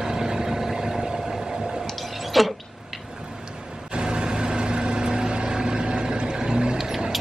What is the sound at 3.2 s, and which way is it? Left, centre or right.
Vehicle, right.